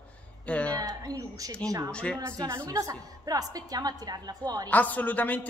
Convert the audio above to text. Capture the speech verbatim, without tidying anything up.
In, Eh, in luce, diciamo, in luce, sì, in una zona luminosa, sì, sì. Però aspettiamo a tirarla fuori. Assolutamente.